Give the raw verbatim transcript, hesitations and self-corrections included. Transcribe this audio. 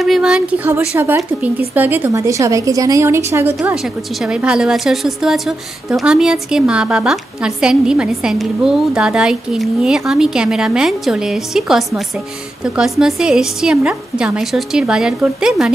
Everyone, কি খবর সবার? তো পিঙ্কিস ব্লগে তোমাদের সবাইকে জানাই অনেক স্বাগত। আশা করছি সবাই ভালো আছো আর সুস্থ আছো। তো আমি আজকে মা বাবা আর স্যান্ডি মানে স্যান্ডির বউ দাদাইকে নিয়ে আমি ক্যামেরাম্যান চলে এসেছি কসমসে। তো কসমসে এসেছি আমরা জামাই ষষ্ঠীর বাজার করতে, মানে।